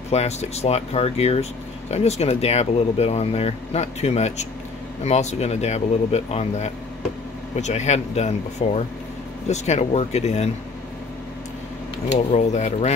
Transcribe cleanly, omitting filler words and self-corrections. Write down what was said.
Plastic slot car gears. So I'm just going to dab a little bit on there, not too much. I'm also going to dab a little bit on that, which I hadn't done before. Just kind of work it in, and we'll roll that around.